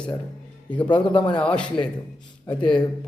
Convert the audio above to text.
ఇక బ్రతకదామనే ఆశ లేదు. అయితే.